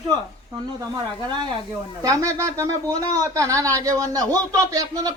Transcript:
છો તમને તમારા આગળ આયા આગેવાનને. તમે બોલાવો હતા નાના આગેવાનને. હું તો પેટનો.